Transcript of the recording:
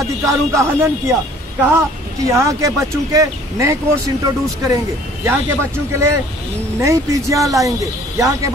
अधिकारों का हनन किया। कहा कि यहाँ के बच्चों के नए कोर्स इंट्रोड्यूस करेंगे, यहाँ के बच्चों के लिए नई पीजियां लाएंगे, यहाँ के।